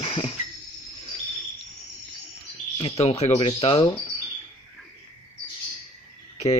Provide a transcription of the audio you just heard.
Esto es un gecko crestado que